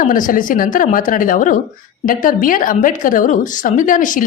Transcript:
ನಮನ ಸಲ್ಲಿಸಿ ನಂತರ ಮಾತನಾಡಿದ ಅವರು, doctor B R Ambedkar ಅವರು ಸಂವಿಧಾನ.